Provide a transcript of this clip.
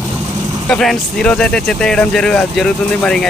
Friends, ఈరోజు అయితే చెత్త వేయడం జరుగుతుంది. మరి ఇంకా.